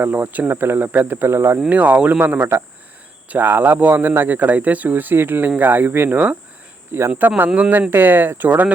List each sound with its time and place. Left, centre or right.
0.0 s speech: right
1.7 s speech: right
7.5 s speech: centre
7.8 s speech: right